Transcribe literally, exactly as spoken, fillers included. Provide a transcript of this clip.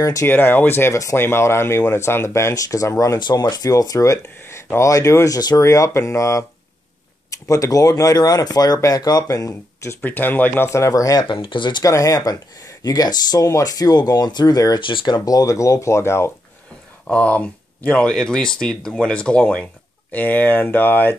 Guarantee it. I always have it flame out on me when it's on the bench because I'm running so much fuel through it. And all I do is just hurry up and uh, put the glow igniter on and fire it back up and just pretend like nothing ever happened, because it's gonna happen. You got so much fuel going through there, it's just gonna blow the glow plug out. Um, you know, at least the when it's glowing. And uh,